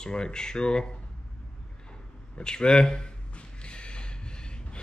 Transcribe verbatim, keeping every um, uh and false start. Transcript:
To make sure, which there.